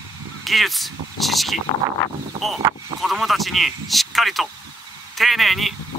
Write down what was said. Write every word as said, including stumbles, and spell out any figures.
技術、知識を子どもたちにしっかりと丁寧に。